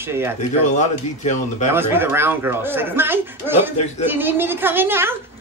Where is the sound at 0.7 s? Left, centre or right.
Left.